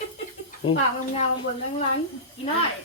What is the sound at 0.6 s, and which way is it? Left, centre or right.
Speech, centre.